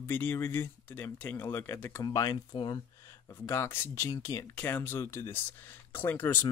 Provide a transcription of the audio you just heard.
Video review. Today I'm taking a look at the combined form of Gox, Jinki, and Kamzo to this Clinkers